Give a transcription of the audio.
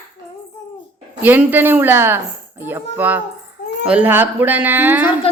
ಎಂಟನೇ ಹುಳ. ಅಯ್ಯಪ್ಪ, ಅಲ್ಲಿ ಹಾಕ್ಬಿಡಣ.